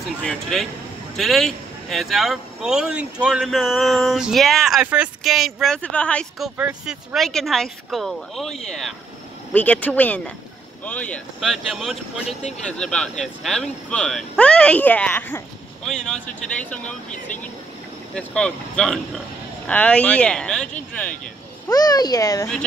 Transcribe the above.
Here today. Today is our bowling tournament. Yeah, our first game, Roosevelt High School versus Reagan High School. Oh yeah. We get to win. Oh yeah. But the most important thing is about is having fun. Oh yeah. Oh yeah, and also today's song I'm going to be singing is called Thunder. Oh yeah. By the Imagine Dragons. Oh yeah. Which